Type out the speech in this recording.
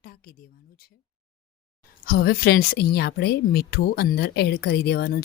ઢાંકી દેવાનું છે. હવે ફ્રેન્ડ્સ, અહીંયા આપણે મીઠું અંદર એડ કરી દેવાનું.